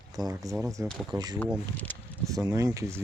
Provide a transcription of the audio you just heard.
Так, зараз я покажу вам синенький.